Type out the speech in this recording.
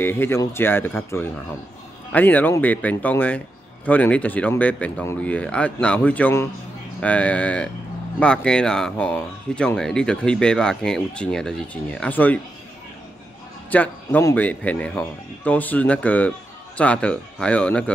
彼种食的就较济嘛吼。啊，你若拢卖便当的，可能你就是拢买便当类的。啊，若彼种肉羹啦吼，彼种的，你就可以买肉羹，有钱的就是钱的。啊，所以这拢袂骗的吼，都是那个炸的，还有那个。